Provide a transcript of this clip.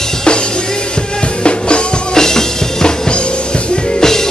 We thank you, Lord. We